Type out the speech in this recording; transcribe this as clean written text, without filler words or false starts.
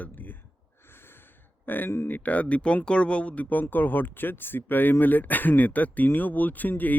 দিয়ে। এটা দীপঙ্কর বাবু, দীপঙ্কর ভট্টাচার্য, সিপিআইএমএল এর নেতা, তিনিও বলছেন যে এই